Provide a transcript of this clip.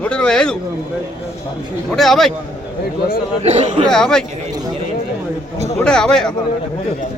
125, 150, 150, 150.